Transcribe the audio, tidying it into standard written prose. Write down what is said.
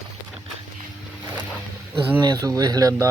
Знизу виглядає.